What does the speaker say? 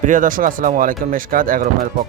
প্রিয় দর্শক, আসসালামু আলাইকুম। মেশকাত এগ্রো ফার্মের পক্ষ।